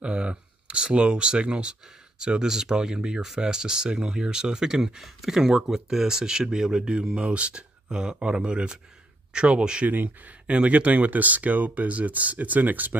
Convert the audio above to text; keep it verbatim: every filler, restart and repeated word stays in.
uh, slow signals. So this is probably gonna be your fastest signal here. So if it can, if it can work with this, it should be able to do most, uh, automotive troubleshooting. And the good thing with this scope is it's, it's inexpensive.